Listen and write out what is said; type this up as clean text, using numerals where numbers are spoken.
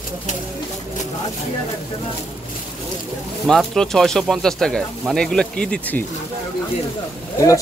মাত্র 650 টাকায়। মানে এগুলো কি দিচ্ছি? এগুলো।